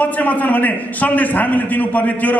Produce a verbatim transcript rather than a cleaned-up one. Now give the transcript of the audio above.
पक्षमा छन् भन्ने सन्देश हामीले दिनुपर्ने थियो। र।